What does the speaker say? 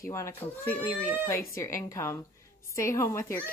If you want to completely replace your income, stay home with your